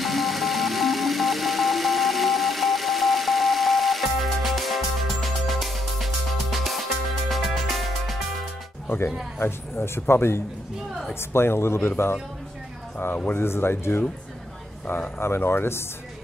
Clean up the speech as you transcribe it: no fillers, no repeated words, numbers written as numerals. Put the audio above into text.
Okay, I should probably explain a little bit about what it is that I do. I'm an artist.